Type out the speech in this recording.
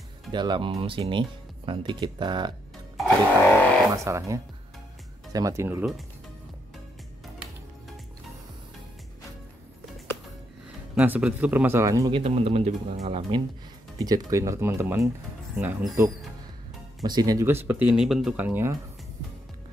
Dalam sini nanti kita cari tahu apa masalahnya. Saya matiin dulu. Nah, seperti itu permasalahannya, mungkin teman-teman juga ngalamin di jet cleaner teman-teman. Nah, untuk mesinnya juga seperti ini bentukannya.